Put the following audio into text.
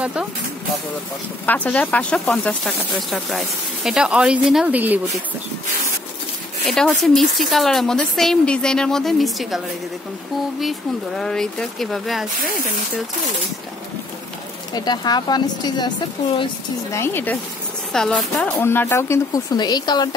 কত? 5550 টাকা ড্রেসটার প্রাইস। এটা অরিজিনাল দিল্লি বুটিক্সের। এটা হচ্ছে মিষ্টি কালারের মধ্যে, সেম ডিজাইনের মধ্যে মিষ্টি কালার। এই যে দেখুন খুবই সুন্দর। আর এটা কিভাবে আসবে, এটা নিচে হচ্ছে লেসটা। এটা হাফ আনস্টিচ আছে, পুরো স্টিচ নাই। এটা সালোয়ারটার ওড়নাটাও কিন্তু খুব সুন্দর। এই কালারটা।